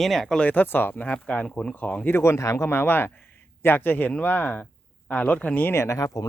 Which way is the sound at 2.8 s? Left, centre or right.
Left.